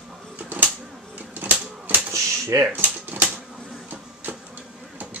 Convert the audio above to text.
Shit.